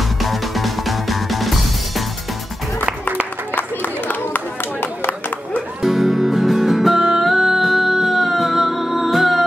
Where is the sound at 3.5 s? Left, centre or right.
Left.